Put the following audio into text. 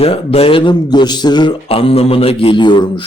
Dayanım gösterir anlamına geliyormuş.